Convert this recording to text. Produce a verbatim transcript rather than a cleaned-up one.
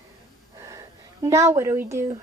Now what do we do?